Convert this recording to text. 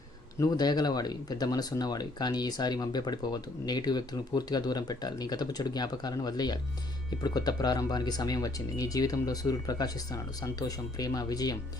నువ్వు దయగలవాడివి, పెద్ద మనసున్నవాడివి. కానీ ఈసారి మభ్యపడిపోవద్దు. నెగిటివ్ వ్యక్తులను పూర్తిగా దూరం పెట్టాలి. నీ గతపు చెడు జ్ఞాపకాలను వదిలేయాలి. ఇప్పుడు కొత్త ప్రారంభానికి సమయం వచ్చింది. నీ జీవితంలో సూర్యుడు ప్రకాశిస్తున్నాడు. సంతోషం, ప్రేమ, విజయం.